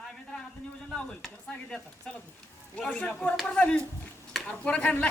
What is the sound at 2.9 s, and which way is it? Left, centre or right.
Speech, centre.